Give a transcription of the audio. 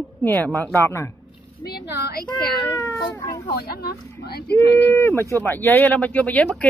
នេះម៉ោង10ណា មានអីក្រៅពូខាងក្រោយអត់ណាមកអីពីខាងនេះ មកជួបម៉ាក់យាយឥឡូវមកជួបម៉ាក់យាយមក។